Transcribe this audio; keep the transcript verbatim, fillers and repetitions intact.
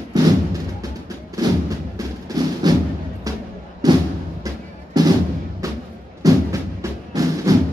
(no speech)